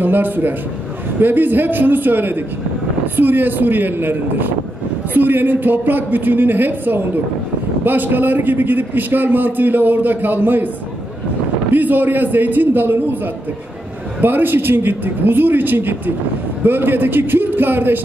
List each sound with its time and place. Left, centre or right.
0.0 s a man's voice: right
11.7 s a man's voice: right